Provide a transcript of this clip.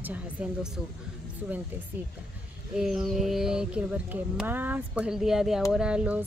Haciendo su ventecita. Quiero ver qué más. Pues el día de ahora los